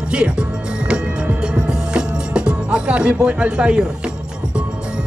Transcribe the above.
Yeah. АК Бибой Альтаир.